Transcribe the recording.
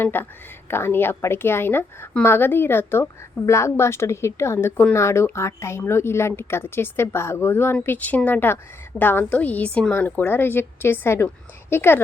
కానీ అప్పటికే ఆయన మగధీరతో black buster hit అందుకున్నాడు. ఆ టైంలో ఇలాంటి కథ చేస్తే బాగోదు అనిపించిందట. దాంతో ఈ సినిమాను కూడా రిజెక్ట్ చేశాడు. ఇక.